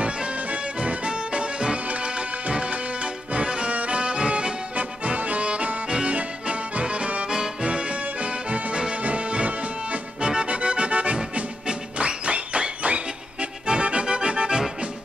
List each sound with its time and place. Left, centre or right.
0.7 s music: right
4.7 s music: right
5.9 s accordion: right
6.1 s music: right
7.2 s music: right
7.6 s music: right
8.7 s music: right
10.2 s music: right
10.5 s accordion: right
11.6 s music: right